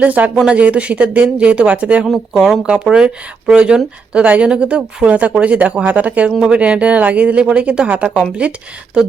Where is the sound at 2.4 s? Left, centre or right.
Centre.